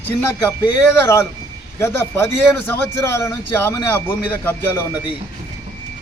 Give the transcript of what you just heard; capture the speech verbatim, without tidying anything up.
చిన్నక్క పేదరాలు, గత పదిహేను సంవత్సరాల నుంచి ఆమెనే ఆ భూమి మీద కబ్జాలో ఉన్నది.